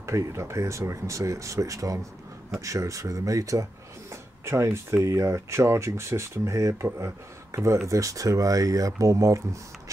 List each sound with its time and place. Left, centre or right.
0.0 s speech: right